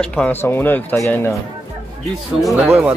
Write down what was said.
5 сомона гуфтага ина. 20 сомон.